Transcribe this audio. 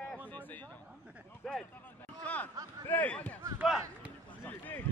7, 3, 4, 5.